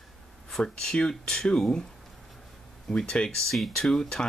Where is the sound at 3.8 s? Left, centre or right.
Centre.